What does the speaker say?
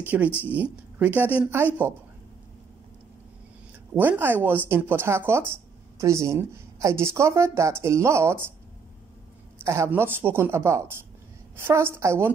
Security regarding IPOB. When I was in Port Harcourt prison, I discovered that a lot I have not spoken about. First, I want